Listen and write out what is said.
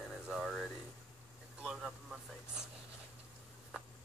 And is already It blowed up in my face.